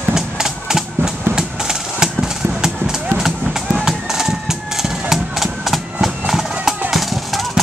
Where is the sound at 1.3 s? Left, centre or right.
Centre.